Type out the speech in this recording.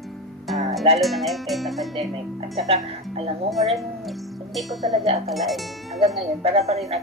Lalo na ngayon kahit na pandemic. At saka, alam mo, maraming, hindi ko talaga akalain. Hanggang ngayon, para pa rin.